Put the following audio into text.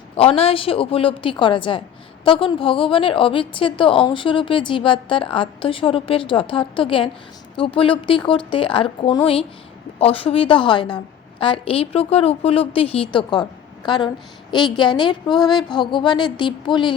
অনায়াসে উপলব্ধি করা যায়। তখন ভগবানের অবিচ্ছেদ্য অংশরূপে জীবাত্মার আত্মস্বরূপের যথার্থ জ্ঞান উপলব্ধি করতে আর কোনোই অসুবিধা হয় না। আর এই প্রকার উপলব্ধি হিতকর, কারণ এই জ্ঞানের প্রভাবে ভগবানের দিব্য।